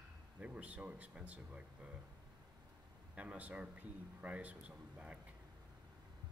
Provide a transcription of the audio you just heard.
They were so expensive, like the MSRP price was on the back.